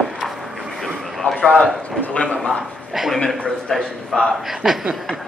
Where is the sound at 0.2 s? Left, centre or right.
Centre.